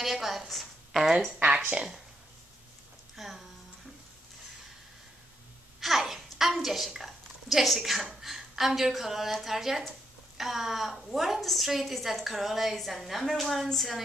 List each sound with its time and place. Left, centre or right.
0.0 s a woman's voice: centre
0.5 s a sound: centre
1.4 s speech: right
3.2 s speech: centre
5.8 s a child's voice: centre